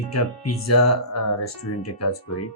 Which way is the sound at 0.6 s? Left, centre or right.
Left.